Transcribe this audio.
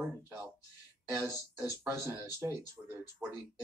To tell as president of the States, whether it's what he